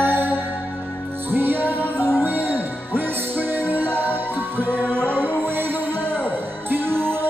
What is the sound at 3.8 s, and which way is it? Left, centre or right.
Music, left.